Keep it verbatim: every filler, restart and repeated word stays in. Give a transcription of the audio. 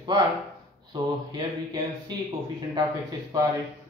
Square. So here we can see coefficient of x square is.